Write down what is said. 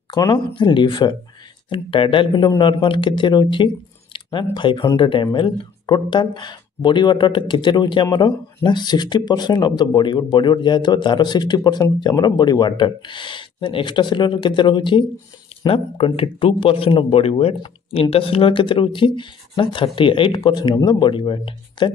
କ'ଣ ନା ଲିଭର। ଦେନ୍ tidal volume normal କେତେ ରହୁଛି ନା 500 ml। Total body ୱାଟରଟା କେତେ ରହୁଛି ଆମର ନା 60% of the body weight। Body weight ଯାହା ଥିବ, ତାର 60% ହେଉଛି ଆମର ବଡି ୱାଟର। ଦେନ୍ ଏକ୍ସଟ୍ରା ସେଲୁଲାର କେତେ ରହୁଛି ନା 22% of body weight। Intracellular କେତେ ରହୁଛି ନା 38% of the body weight। Then